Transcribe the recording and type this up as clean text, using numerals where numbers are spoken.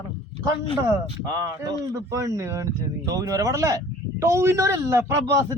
കണ്ട? എന്ത് പണി കാണിച്ചത്? ടോവിനോരെ പടല്ലേ? ടോവിനോരല്ല, പ്രഭാസ്.